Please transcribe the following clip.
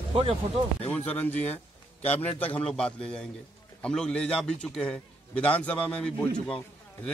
हो गया फोटो। हेमंत सोरेन जी हैं, कैबिनेट तक हम लोग बात ले जाएंगे, हम लोग ले जा भी चुके हैं, विधानसभा में भी बोल चुका हूँ।